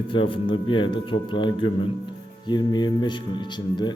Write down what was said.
Etrafında bir yerde toprağa gömün. 20-25 gün içinde.